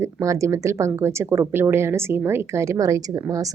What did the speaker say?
മാധ്യമത്തിൽ പങ്കുവച്ച കുറിപ്പിലൂടെയാണ് സീമ ഇക്കാര്യം അറിയിച്ചത്. മാസം.